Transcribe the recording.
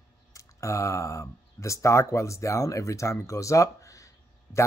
the stock while it's down. Every time it goes up,